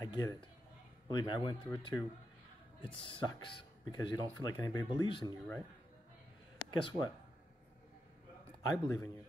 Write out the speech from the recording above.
I get it. Believe me, I went through it too. It sucks because you don't feel like anybody believes in you, right? Guess what? I believe in you.